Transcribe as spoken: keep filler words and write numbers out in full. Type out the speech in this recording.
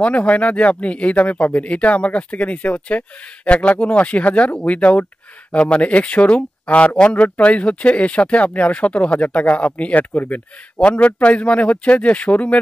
মনে হয় না যে আপনি এই দামে পাবেন। এটা আমার কাছ থেকে নিচে হচ্ছে এক লাখ উনআশি হাজার উইদাউট মানে ex showroom, R on road price হচ্ছে এর সাথে আপনি আরো সতেরো হাজার টাকা আপনি অ্যাড করবেন। On road price মানে হচ্ছে যে শোরুমের।